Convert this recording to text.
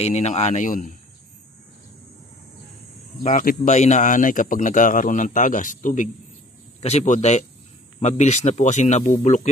Kainin ng anay yun. Bakit ba inaanay kapag nagkakaroon ng tagas, tubig? Kasi po, mabilis na po kasi nabubulok.